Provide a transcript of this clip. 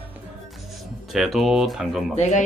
쟤도 당근마켓. 내가.